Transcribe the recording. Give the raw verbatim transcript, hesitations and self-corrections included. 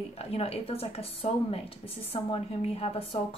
You know, it feels like a soulmate. This is someone whom you have a soul